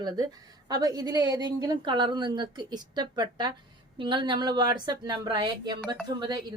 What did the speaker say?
ഉള്ളത്. അപ്പോൾ ഇതിലേതെങ്കിലും കളർ നിങ്ങൾക്ക് ഇഷ്ടപ്പെട്ട നിങ്ങൾ നമ്മളെ വാട്സപ്പ് നമ്പറായ 89.